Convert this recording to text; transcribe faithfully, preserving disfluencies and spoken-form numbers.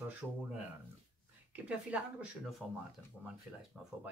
Verschonen. Gibt ja viele andere schöne Formate, wo man vielleicht mal vorbei.